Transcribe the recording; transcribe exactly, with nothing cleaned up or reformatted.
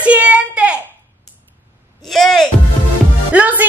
Siguiente. Yay. Lo